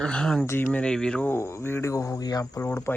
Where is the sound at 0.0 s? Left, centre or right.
Centre.